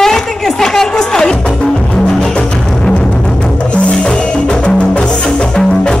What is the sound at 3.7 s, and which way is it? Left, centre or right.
Music, left.